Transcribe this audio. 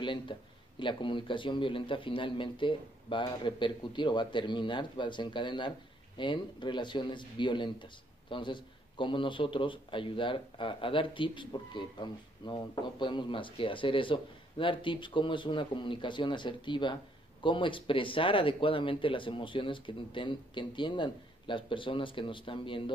Violenta. Y la comunicación violenta finalmente va a repercutir o va a terminar, va a desencadenar en relaciones violentas. Entonces, cómo nosotros ayudar a dar tips, porque vamos, no podemos más que hacer eso, dar tips cómo es una comunicación asertiva, cómo expresar adecuadamente las emociones que entiendan las personas que nos están viendo.